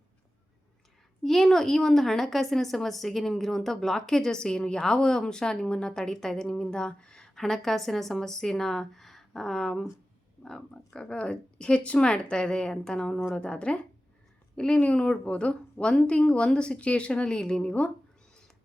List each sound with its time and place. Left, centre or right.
1.2 s a woman's voice: centre